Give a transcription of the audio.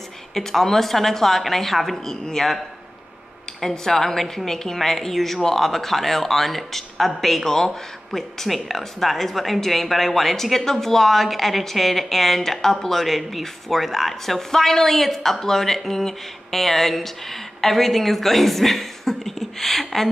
It's almost 10 o'clock and I haven't eaten yet. And so I'm going to be making my usual avocado on a bagel with tomatoes. So that is what I'm doing, but I wanted to get the vlog edited and uploaded before that. So finally it's uploading and everything is going smoothly. And